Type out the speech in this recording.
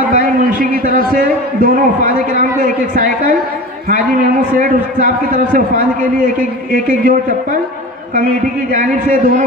भाई मुंशी की तरफ से दोनों हुफ़ाज़ किराम को एक एक साइकिल, हाजी महमूद सेठ साहब की तरफ से हुफ़ाज़ के लिए एक एक जोड़ चप्पल, कमेटी की जानिब से दोनों।